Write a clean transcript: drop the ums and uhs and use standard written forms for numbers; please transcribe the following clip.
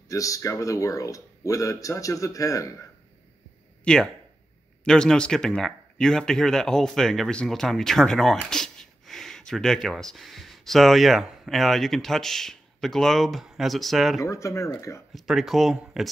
Discover the world with a touch of the pen. Yeah, there's no skipping that. You have to hear that whole thing every single time you turn it on. It's ridiculous. So yeah, you can touch the globe, as it said. North America. It's pretty cool.